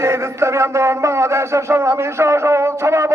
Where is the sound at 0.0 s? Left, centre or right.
Right.